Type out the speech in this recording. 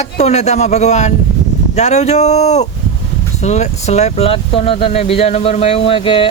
લાગતો ને તામાં ભગવાન જારે જો સ્લેપ લાગતો નતો. ને બીજા નંબરમાં એવું હોય કે.